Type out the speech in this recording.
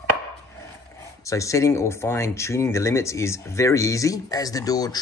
So setting or fine tuning the limits is very easy. As the door